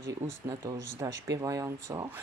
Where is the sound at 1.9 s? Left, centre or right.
Right.